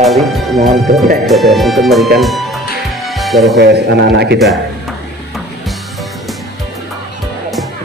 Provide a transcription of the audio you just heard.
Mohon untuk memberikan door prize anak-anak kita.